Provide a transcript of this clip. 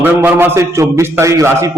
November মাসের 24 তারিখ রাশি।